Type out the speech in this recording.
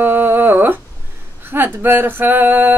ܚܕ ܒܪ ܚܕ.